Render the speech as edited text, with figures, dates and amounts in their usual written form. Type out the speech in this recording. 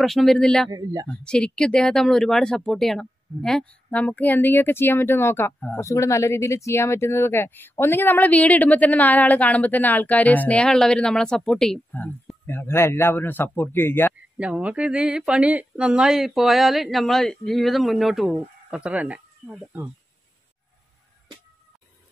പ്രശ്നം വരുന്നില്ല. ഇല്ല. ശരിക്കും ഇദ്ദേഹത്തെ നമ്മൾ ഒരുപാട് സപ്പോർട്ട് ചെയ്യണം. നമുക്ക് എന്തെങ്കിലുമൊക്കെ ചെയ്യാൻ പറ്റുമോ നോക്കാം, കുറച്ചും കൂടെ നല്ല രീതിയിൽ ചെയ്യാൻ പറ്റുന്നതൊക്കെ. ഒന്നെങ്കിൽ നമ്മളെ വീട് ഇടുമ്പോ തന്നെ നാലാള് കാണുമ്പോ തന്നെ ആൾക്കാർ സ്നേഹമുള്ളവർ നമ്മളെ സപ്പോർട്ട് ചെയ്യും. ഞങ്ങളെല്ലാവരും സപ്പോർട്ട് ചെയ്യുക. ഞങ്ങൾക്ക് ഇത് ഈ പണി നന്നായി പോയാൽ നമ്മളെ ജീവിതം മുന്നോട്ട് പോകും, അത്ര തന്നെ. അതെ.